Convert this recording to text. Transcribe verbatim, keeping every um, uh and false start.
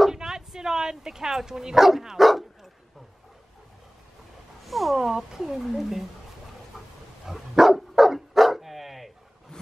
Do not sit on the couch when you go in the house. You're filthy. Oh, Penny. Hey.